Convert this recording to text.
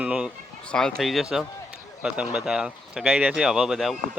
સાંજ થઈ જશે. પતંગ બધા ચગાઈ રહ્યા છે. હવે બધા.